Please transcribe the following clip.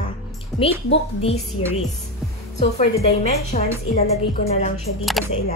MateBook D series. So, for the dimensions, ilalagay ko na lang siya dito sa ilalim.